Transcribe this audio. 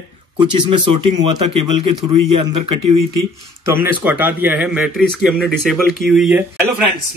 कुछ इसमें शॉर्टिंग हुआ था केबल के थ्रू, ये अंदर कटी हुई थी तो हमने इसको हटा दिया है। बैटरी इसकी हमने डिसेबल की हुई है। Hello friends,